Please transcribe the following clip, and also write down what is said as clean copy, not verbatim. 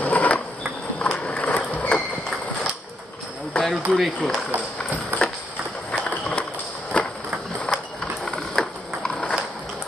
Já uberu tu rychlost teda.